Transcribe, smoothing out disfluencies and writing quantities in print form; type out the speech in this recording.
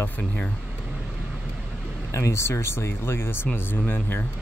Stuff in here. I mean, seriously, look at this. I'm gonna zoom in here.